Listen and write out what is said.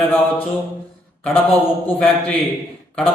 కావచ్చు, కడప ఉక్కు ఫ్యాక్టరీ కడప.